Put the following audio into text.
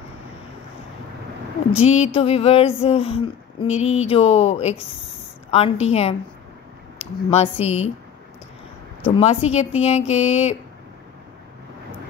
जी। तो व्यूअर्स, मेरी जो एक आंटी हैं मासी, तो मासी कहती हैं कि।